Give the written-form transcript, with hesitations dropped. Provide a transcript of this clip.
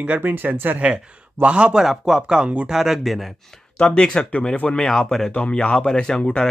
Fingerprint sensor है वहां पर आपको आपका अंगूठा रख देना है। तो आप देख सकते हो मेरे फ़ोन में यहाँ पर है, तो हम यहाँ पर ऐसे अंगूठा।